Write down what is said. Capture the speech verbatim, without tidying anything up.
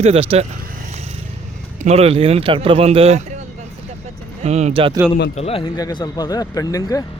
ಅಷ್ಟೇ. ನೋಡ್ರಿ, ಏನೇನು ಟ್ರ್ಯಾಕ್ಟರ್ ಬಂದು. ಹ್ಞೂ, ಜಾತ್ರೆ ಒಂದು ಬಂತಲ್ಲ, ಹಿಂಗಾಗಿ ಸ್ವಲ್ಪ ಅದು ಪೆಂಡಿಂಗ್.